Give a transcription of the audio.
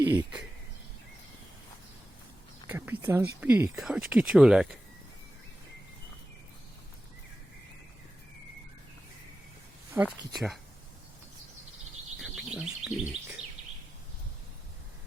Kapitan Żbik. Chodź, Kiciulek. Chodź, Kicia. Kapitan Żbik.